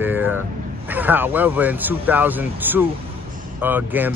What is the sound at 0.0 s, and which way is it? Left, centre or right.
Vehicle, centre.